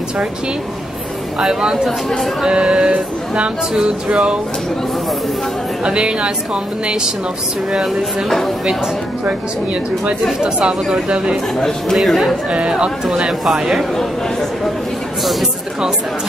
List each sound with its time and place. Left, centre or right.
1.4 s speech: centre
5.9 s speech: right
10.4 s speech: centre
11.6 s speech: centre
12.4 s speech: right
13.5 s speech: centre